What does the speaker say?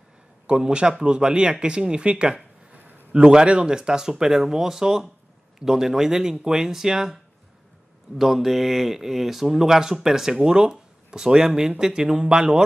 con mucha plusvalía. ¿Qué significa? Lugares donde está súper hermoso, donde no hay delincuencia, donde es un lugar súper seguro, pues obviamente tiene un valor.